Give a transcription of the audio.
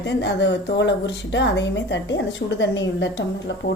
அதை தோலை உரிச்சிட்டு அதையுமே தட்டி அந்த சுடு தண்ணி உள்ள டம்ளரில் போட்டு.